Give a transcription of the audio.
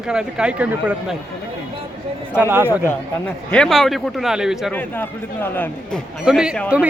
करायचं काही कमी पडत नाही. चला, असू द्या. हे माऊली कुठून आले विचारू? तुम्ही.